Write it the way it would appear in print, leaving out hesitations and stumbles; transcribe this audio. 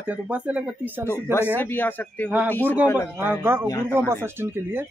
तो बस से लगभग 30-40 रुपये बस से भी आ सकते हो। हाँ, गुड़गांव बस स्टैंड के लिए।